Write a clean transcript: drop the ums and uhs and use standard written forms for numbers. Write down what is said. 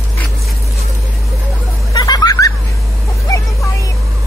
Itu Farid.